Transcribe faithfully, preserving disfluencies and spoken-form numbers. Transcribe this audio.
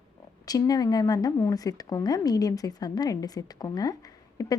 சின்ன வெங்காயமாக இருந்தால் மூணு சேர்த்துக்கோங்க, மீடியம் சைஸாக இருந்தால் ரெண்டு சேர்த்துக்கோங்க. இப்போ.